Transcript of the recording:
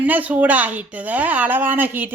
எண்ணெய் சூடாகிட்டது. அளவான ஹீட்.